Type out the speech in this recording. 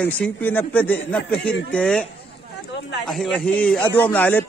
Singpi na pe de, na pe khinte. Ahi, ahi, a duam lai leh.